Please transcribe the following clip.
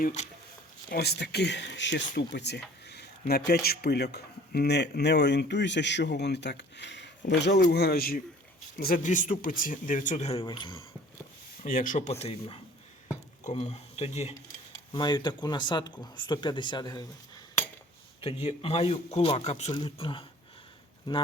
Ось такі ще ступиці на 5 шпильок. Не орієнтуюся, з чого вони так. Лежали в гаражі. За дві ступиці 900 гривень. Якщо потрібно. Кому. Тоді маю таку насадку 150 гривень. Тоді маю кулак абсолютно. На